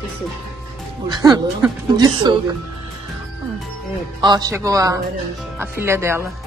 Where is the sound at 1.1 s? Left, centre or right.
Centre.